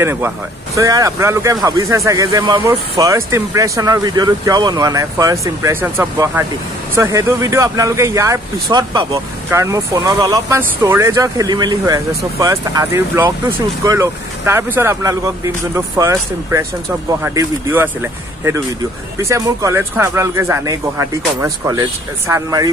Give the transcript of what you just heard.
কেনেকুৱা হয়। চ' ইয়াৰ আপোনালোকে ভাবিছে চাগে যে মই মোৰ ফাৰ্ষ্ট ইমপ্ৰেশ্যনৰ ভিডিঅ'টো কিয় বনোৱা নাই, ফাৰ্ষ্ট ইমপ্ৰেশ্যনছ অফ গুৱাহাটী। চ' সেইটো ভিডিঅ' আপোনালোকে ইয়াৰ পিছত পাব, কাৰণ মোৰ ফোনত অলপমান ষ্ট'ৰেজৰ খেলি মেলি হৈ আছে। চ' ফাৰ্ষ্ট আজিৰ ব্লগটো শ্বুট কৰি লওঁ, তাৰপিছত আপোনালোকক দিম যোনটো ফাৰ্ষ্ট ইমপ্ৰেশ্যনছ অফ গুৱাহাটীৰ ভিডিঅ' আছিলে সেইটো ভিডিঅ'। পিছে মোৰ কলেজখন আপোনালোকে জানেই, গুৱাহাটী কমাৰ্চ কলেজ, চানমাৰী।